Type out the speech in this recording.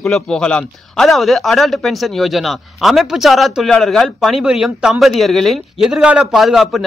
போகலாம். அதாவது adult pension Yojana அமைப்பு சாரா தொழிலாளர்கள் பணிபுரியும் தம்பதியர்களின் எதிர்கால பாதுகாப்பு.